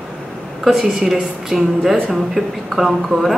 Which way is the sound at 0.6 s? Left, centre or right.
Centre.